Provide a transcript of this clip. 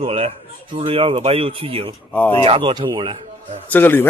做嘞，煮这羊肉把油去净，这鸭做成功了。这个里面。